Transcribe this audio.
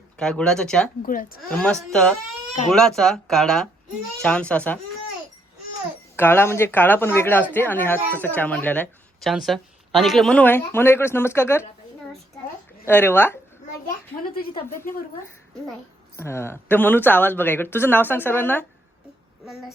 काय गुळाचा चहा? गुळाचा. तर मस्त गुळाचा काढा, छानसा असा काळा, म्हणजे काळा पण वेगळा असते आणि हा तसा चहा मांडलेला आहे छानसा. आणि इकडे मनू आहे. मनू, इकडेच नमस्कार कर. अरे वा. म्हणून तुझी तब्येत नाही बरोबर? नाही. हा, तर मनूचा आवाज बघा इकडे. तुझं नाव सांग सर्वांना.